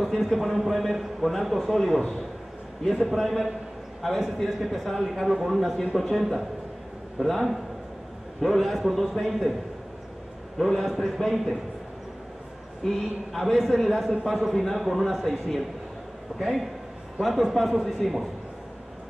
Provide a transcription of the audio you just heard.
Tienes que poner un primer con altos sólidos. Y ese primer a veces tienes que empezar a lijarlo con una 180, ¿verdad? Luego le das con 220, luego le das 320. Y a veces le das el paso final con una 600, ¿ok? ¿Cuántos pasos hicimos?